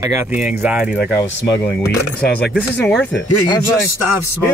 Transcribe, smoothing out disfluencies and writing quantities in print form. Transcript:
I got the anxiety like I was smuggling weed. So I was like, this isn't worth it. Yeah, you just stopped smoking.